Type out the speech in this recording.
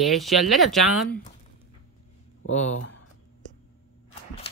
Here's your letter, John. Whoa.